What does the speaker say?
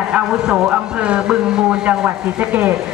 อาวุโสอำเภอบึงบูรจังหวัดศรีสะเกษ